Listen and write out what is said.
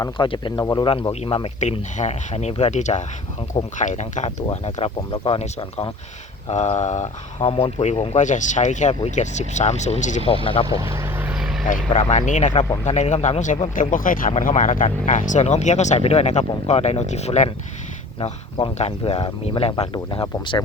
ก็จะเป็นโนวาลูรันบวกอิมาเมกตินฮะอันนี้เพื่อที่จะทั้งคุมไข่ทั้งฆ่าตัวนะครับผมแล้วก็ในส่วนของ ฮอร์โมนปุ๋ยผมก็จะใช้แค่ปุ๋ยเกรด13 0 46นะครับผม ไปประมาณนี้นะครับผมท่านใดมีคำถามต้องใส่เพิ่มเติมก็ค่อยถามกันเข้ามาแล้วกันส่วนของเพลี้ยก็ใส่ไปด้วยนะครับผมก็ไดโนทิฟูเลน เนาะป้องกันเผื่อมีแมลงปากดูดนะครับผมเสริม